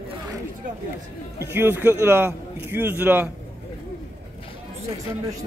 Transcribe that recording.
240 lira, 200 lira. 185.